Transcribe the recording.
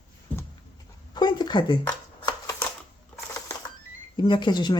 포인트 카드 입력해 주시면.